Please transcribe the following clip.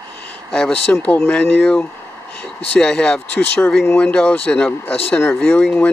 I have a simple menu. You see I have two serving windows and a center viewing window.